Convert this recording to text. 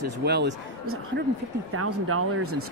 As well as it was $150,000 in.